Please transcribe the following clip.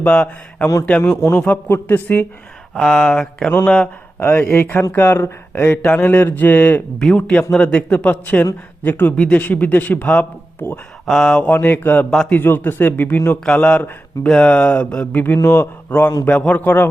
বা এমনটি আমি অনুভব করতেছি। কেননা এইখানকার এই টানেলের যে বিউটি আপনারা দেখতে পাচ্ছেন যে একটু বিদেশি বিদেশি ভাব, অনেক বাতি জ্বলতেছে, বিভিন্ন কালার, বিভিন্ন রং ব্যবহার করা।